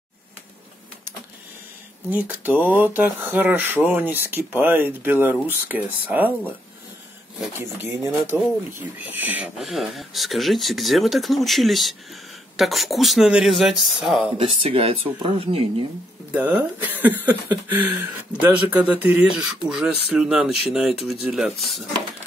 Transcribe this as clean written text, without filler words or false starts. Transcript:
Никто так хорошо не скипает белорусское сало, как Евгений Анатольевич. Да. Скажите, где вы так научились так вкусно нарезать сало? Достигается упражнением. Да? Даже когда ты режешь, уже слюна начинает выделяться.